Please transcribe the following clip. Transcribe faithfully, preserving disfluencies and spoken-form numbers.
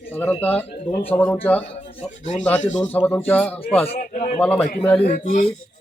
साधारणतः दोन सव्वा दोनच्या दोन दहा ते दोन सव्वा दोनच्या आसपास आम्हाला माहिती मिळाली की.